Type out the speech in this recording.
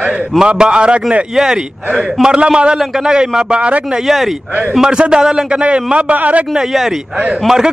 Maba aragne yeeri. Mar lamaada lankanagay maba aragne yeeri. Mar saddexda lankanagay maba aragne yeeri. Marka.